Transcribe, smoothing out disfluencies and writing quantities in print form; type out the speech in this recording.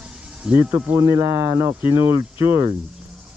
Dito po nila ano, kinulture.